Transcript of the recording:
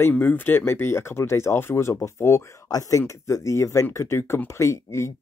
They moved it maybe a couple of days afterwards or before, I think that the event could do completely